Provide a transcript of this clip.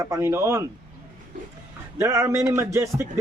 Panginoon. There are many majestic